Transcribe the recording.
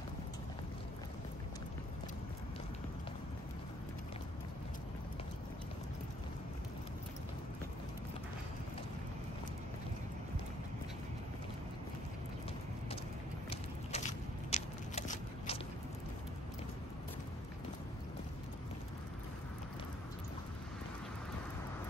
(no speech)